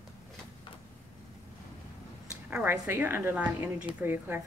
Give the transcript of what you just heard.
All right, so your underlying energy for your clarification.